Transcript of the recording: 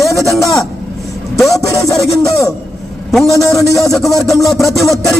ఏ విధంగా దోపిడీ జరిగిందో పుంగనూరు నియోజకవర్గంలో ప్రతి ఒక్కరికి.